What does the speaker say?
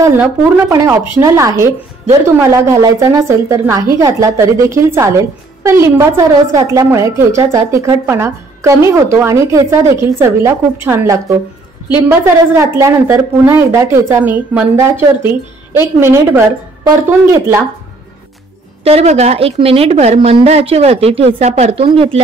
घालणं पूर्णपणे ऑप्शनल आहे, जर तुम्हाला घालायचा नसेल तर नाही घातला तरी देखील चालेल, पण लिंबाचा रस घातल्यामुळे ठेच्याचा तिखटपणा कमी होतो आणि ठेचा देखील चवीला खूप छान लागतो. लिंबाचा रस घातल्यानंतर पुन्हा एकदा ठेचा मी मंद आचेवरती 1 मिनिटभर परतून घेतला. तर बघा, 1 मिनिटभर मंद आचेवरती ठेचा परतून घेतला.